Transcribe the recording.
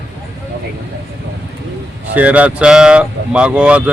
शहराचा मागोवा जर.